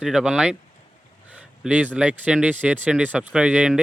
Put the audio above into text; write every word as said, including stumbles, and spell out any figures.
Three double nine. Please like చేయండి, share చేయండి, subscribe చేయండి.